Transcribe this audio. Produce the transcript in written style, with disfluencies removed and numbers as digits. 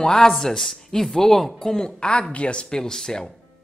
Asas e voam como águias pelo céu.